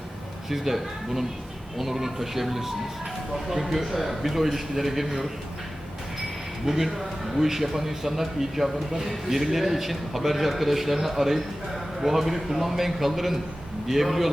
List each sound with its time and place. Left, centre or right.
0.5 s a man's voice: centre
6.7 s a man's voice: centre